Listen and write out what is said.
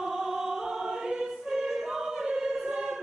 І сина, і.